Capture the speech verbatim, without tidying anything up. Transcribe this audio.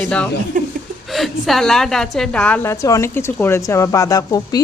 দাও, স্যালাড আছে, ডাল আছে, অনেক কিছু করেছে, আবার বাঁধাকপি।